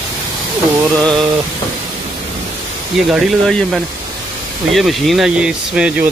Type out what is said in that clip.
और ये गाड़ी लगाई है मैंने, तो ये मशीन है, ये इसमें जो।